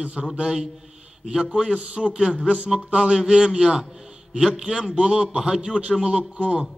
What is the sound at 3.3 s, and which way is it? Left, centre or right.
A man's voice, centre.